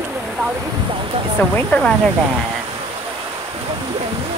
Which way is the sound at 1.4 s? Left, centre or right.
Centre.